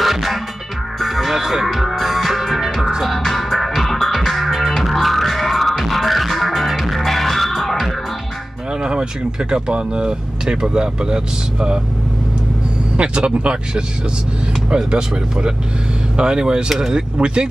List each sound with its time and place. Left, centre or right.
0.0 s music: centre
8.8 s speech: centre
12.9 s speech: right